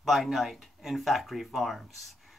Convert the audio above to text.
by night in factory farms.